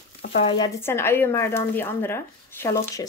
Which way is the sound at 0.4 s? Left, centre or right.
Centre.